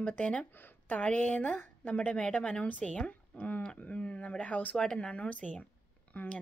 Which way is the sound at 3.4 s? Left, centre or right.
Left.